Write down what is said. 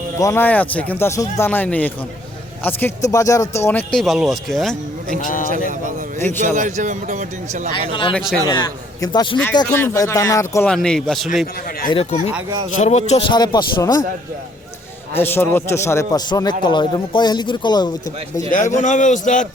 গনায় আছে কিন্তু আসলে দানায় নেই এখন। আজকে তো বাজার তো অনেকটাই ভালো আজকে, হ্যাঁ ইনশাল্লাহ অনেকটাই ভালো, কিন্তু আসলে তো এখন দানার কলা নেই আসলে এরকমই। সর্বোচ্চ 550 না? এ সর্বোচ্চ 550। অনেক কলা হয়। এটা কয় হালি করে কলা হবে? 1.5 মণ হবে ওস্তাদ।